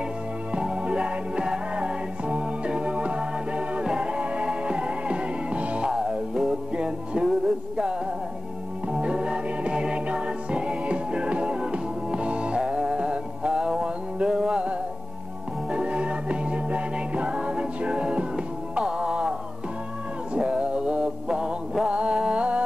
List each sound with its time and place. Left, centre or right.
0.5 s music: right
20.3 s music: right